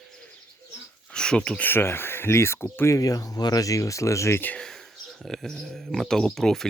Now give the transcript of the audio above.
Що тут ще? Ліс купив я, в гаражі ось лежить. Металопрофіль.